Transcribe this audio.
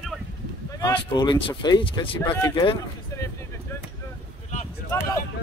Nice ball into feet, gets it back again.